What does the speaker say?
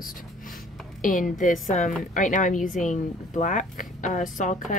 In this, right now I'm using black Sawcut.